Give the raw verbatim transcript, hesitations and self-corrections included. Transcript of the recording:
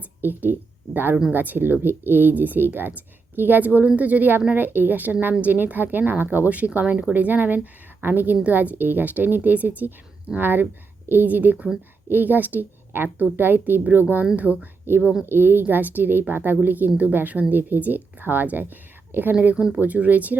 একটি দারুণ গাছের লোভে। এই যে সেই গাছ, কী গাছ বলুন তো? যদি আপনারা এই গাছটার নাম জেনে থাকেন আমাকে অবশ্যই কমেন্ট করে জানাবেন। আমি কিন্তু আজ এই গাছটাই নিতে এসেছি। আর এই যে দেখুন, এই গাছটি এতটাই তীব্র গন্ধ এবং এই গাছটির এই পাতাগুলি কিন্তু বেসন দিয়ে ভেজে খাওয়া যায়। এখানে দেখুন প্রচুর রয়েছে।